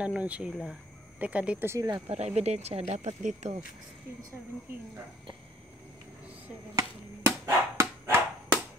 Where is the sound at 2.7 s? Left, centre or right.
Right.